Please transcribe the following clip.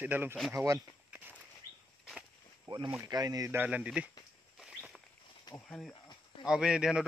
Dalom sa anahawan. Wa na magkakain ni dalan didi. Oh, hani. Abi di.